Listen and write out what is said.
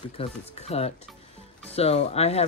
because it's cut. So I have